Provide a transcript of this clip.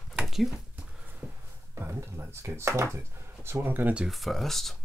Thank you. And let's get started. So what I'm going to do first